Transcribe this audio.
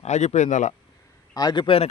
ఆగిపోయింది. అలా ఆగిపోయిన.